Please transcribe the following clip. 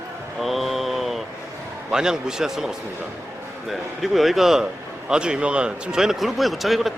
마냥 무시할 수는 없습니다. 네. 그리고 여기가 아주 유명한, 지금 저희는 구르브에 도착을.